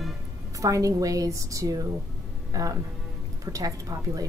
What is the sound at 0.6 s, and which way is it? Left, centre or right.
A woman's voice, right.